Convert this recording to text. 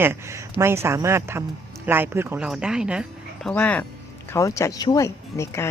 ไม่สามารถทำลายพืชของเราได้นะ เพราะว่าเขาจะช่วยในการ